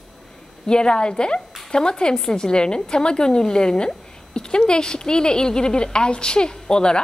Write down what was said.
Yerelde tema temsilcilerinin, tema gönüllülerinin iklim değişikliği ile ilgili bir elçi olarak